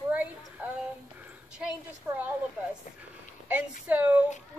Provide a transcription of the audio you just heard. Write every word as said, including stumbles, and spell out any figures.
Great um, changes for all of us. And so.